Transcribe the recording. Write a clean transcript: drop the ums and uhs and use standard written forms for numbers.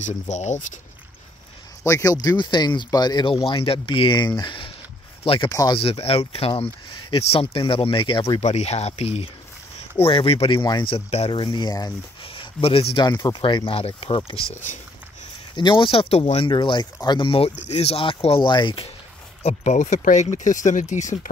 Involved. Like, he'll do things, but it'll wind up being like a positive outcome. It's something that'll make everybody happy, or everybody winds up better in the end, but it's done for pragmatic purposes. And you always have to wonder, like, is Aqua like both a pragmatist and a decent